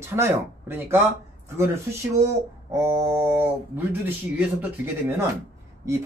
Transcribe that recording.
차나요. 그러니까 그거를 수시로 물 주듯이 위에서부터 주게 되면은 이